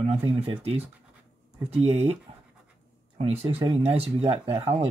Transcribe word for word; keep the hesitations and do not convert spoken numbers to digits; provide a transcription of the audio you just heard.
Nothing in the fifties. fifty-eight. twenty-six. That'd be nice if we got that holiday.